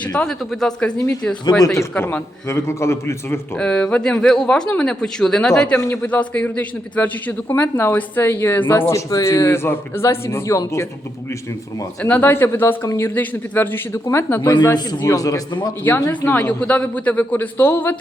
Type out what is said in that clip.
Читали, то, будь ласка, зніміть і сховайте Ви будете хто? її в карман. Ви викликали поліцію, ви хто? Вадим, ви уважно мене почули? Надайте мені, будь ласка, юридично підтверджуючий документ на ось цей На ваш офіційний запит, засіб на зйомки. доступ до публічної інформації. Надайте, будь ласка, мені юридично підтверджуючий документ на той У мене його з собою засіб зйомки. зараз нема, тому Я не тільки знаю, куди ви будете використовувати.